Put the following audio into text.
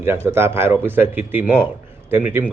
જાણ થતાં fire officer કીર્તિ મોર તેમની ટીમ.